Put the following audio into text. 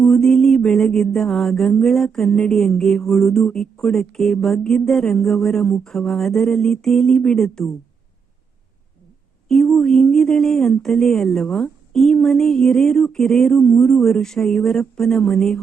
ಬೂದೀಲಿ ಬೆಳಗಿದ್ದ ಆ ಗಂಗಳ ಕನ್ನಡಿಯಂಗೆ ಹೊಳುದು ಇಕ್ಕೊಡಕ್ಕೆ ಬಗ್ಗಿದ್ದ ರಂಗವ್ವರ ಮುಖವ ಅದರಲ್ಲಿ ತೇಲಿ ಬಿಡತು. ಇವು ಹಿಂಗಿದಳೆ ಅಂತಲೇ ಅಲ್ಲವ, ಈ ಮನೆ ಹಿರೇರು ಕಿರೇರು 3 ವರುಷ ಇವರಪ್ಪನ ಮನೆ.